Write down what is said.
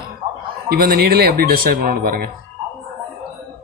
இப்போ இந்த நீடிலை எப்படி டெஸ்ட்ராய் பண்ணணும்னு பாருங்கள்.